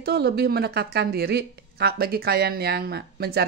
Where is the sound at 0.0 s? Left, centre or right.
Right.